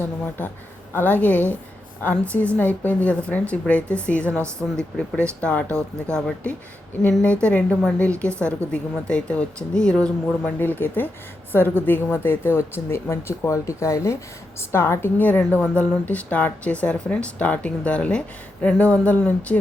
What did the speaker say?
అనమాట. అలాగే అన్ సీజన్ అయిపోయింది కదా ఫ్రెండ్స్, ఇప్పుడైతే సీజన్ వస్తుంది, ఇప్పుడిప్పుడే స్టార్ట్ అవుతుంది కాబట్టి నిన్నైతే 2 మండీలకే సరుకు దిగుమతి అయితే వచ్చింది. ఈరోజు 3 మండీలకైతే సరుకు దిగుమతి అయితే వచ్చింది. మంచి క్వాలిటీ కాయలే. స్టార్టింగే 200 నుండి స్టార్ట్ చేశారు ఫ్రెండ్స్. స్టార్టింగ్ ధరలే 200 నుంచి.